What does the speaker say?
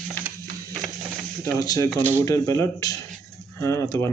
এটা হচ্ছে গণভোটের ব্যালট, হ্যাঁ অথবা।